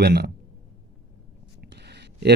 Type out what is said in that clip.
না।